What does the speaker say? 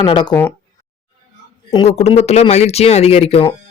நடக்கும். உங்கள் குடும்பத்தில் மகிழ்ச்சியும் அதிகரிக்கும்.